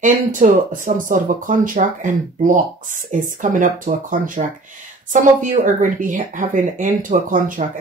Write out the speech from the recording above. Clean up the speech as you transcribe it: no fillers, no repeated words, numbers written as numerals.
End to some sort of a contract and blocks is coming up to a contract. Some of you are going to be having end to a contract.